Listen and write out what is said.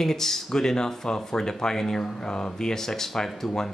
Think it's good enough for the Pioneer VSX521